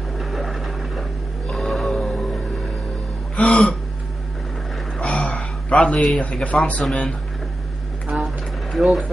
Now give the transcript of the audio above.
Whoa. Bradley, I think I found something. You're